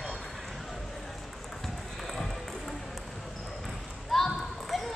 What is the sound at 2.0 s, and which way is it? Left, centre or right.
Music, centre.